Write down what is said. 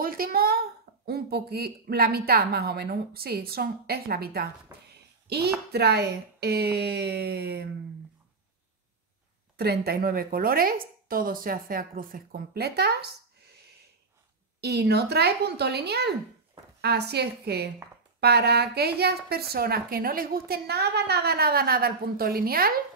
Último, un poquito, la mitad más o menos, sí, es la mitad. Y trae 39 colores, todo se hace a cruces completas y no trae punto lineal. Así es que para aquellas personas que no les guste nada, nada, nada, nada el punto lineal,